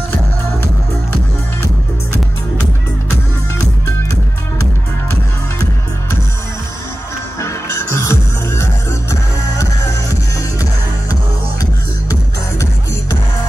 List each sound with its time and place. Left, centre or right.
7.3 s music: left